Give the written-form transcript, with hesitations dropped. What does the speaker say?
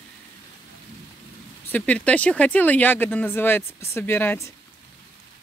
Все перетащил. Хотела ягоды, называется, пособирать.